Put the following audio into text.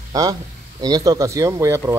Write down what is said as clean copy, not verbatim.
En esta ocasión voy a probar.